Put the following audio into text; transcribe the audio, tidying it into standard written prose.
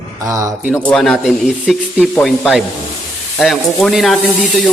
Kinukuha natin is 60.5. Ayan, kukunin natin dito yung